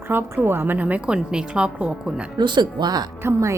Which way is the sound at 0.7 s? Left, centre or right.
Right.